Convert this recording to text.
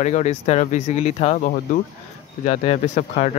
और इस तरफ बेसिकली था बहुत दूर, तो जाते हैं यहाँ पे सब खा।